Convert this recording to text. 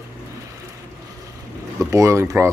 The boiling process.